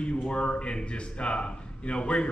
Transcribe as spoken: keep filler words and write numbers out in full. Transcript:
You were and just, uh, you know, where you're